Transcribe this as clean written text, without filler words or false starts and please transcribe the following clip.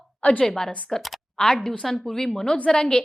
अजय बारसकर. 8 दिवसांपूर्वी मनोज जरांगे.